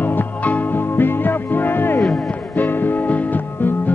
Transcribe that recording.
Be afraid.